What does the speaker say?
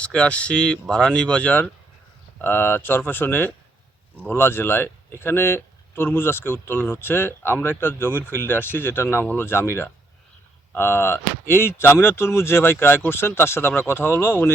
আজকে আসছি ভারানি বাজার, চরফ্যাশনে, ভোলা জেলায়। এখানে তরমুজ আজকে উত্তোলন হচ্ছে। আমরা একটা জমির ফিল্ডে আসছি যেটার নাম হলো জামিরা। এই জামিরা তরমুজ যে ভাই ক্রয় করছেন তার সাথে আমরা কথা বলবো। উনি।